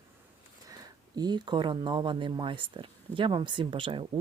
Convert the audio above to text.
І коронований майстер. Я вам всім бажаю.